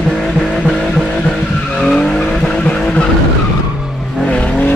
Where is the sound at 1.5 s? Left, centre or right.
Left.